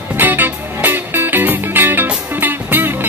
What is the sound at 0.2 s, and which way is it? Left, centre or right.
Music, right.